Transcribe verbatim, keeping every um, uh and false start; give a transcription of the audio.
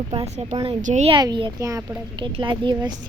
પાસે પણ જઈ આવીએ ત્યાં આપણે કેટલા દિવસથી.